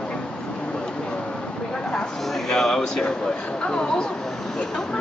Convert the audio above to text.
No, I was here. Oh.